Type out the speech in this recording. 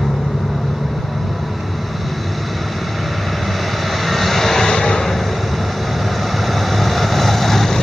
(no speech)